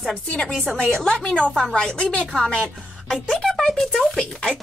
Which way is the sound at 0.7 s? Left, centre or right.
Centre.